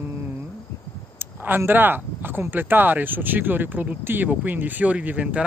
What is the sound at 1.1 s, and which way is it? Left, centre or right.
Speech, right.